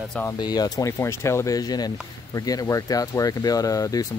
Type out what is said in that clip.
That's on the 24-inch television, and we're getting it worked out to where it can be able to do some